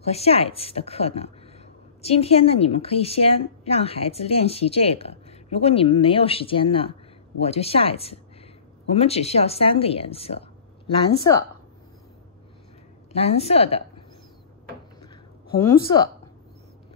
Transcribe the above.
和下一次的课呢。今天呢，你们可以先让孩子练习这个。如果你们没有时间呢，我就下一次。我们只需要三个颜色：蓝色、蓝色的、红色。